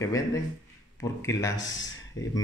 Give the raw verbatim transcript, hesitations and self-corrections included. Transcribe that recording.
Que venden, porque las eh,